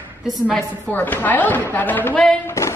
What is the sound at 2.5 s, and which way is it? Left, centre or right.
Singing, left.